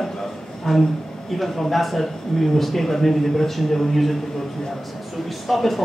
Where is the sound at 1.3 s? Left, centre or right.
Centre.